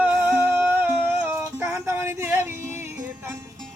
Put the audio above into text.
Kanthamani Devi.